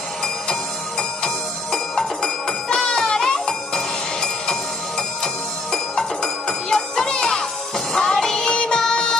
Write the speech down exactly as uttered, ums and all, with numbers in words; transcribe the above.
それよっちょれや。はりま。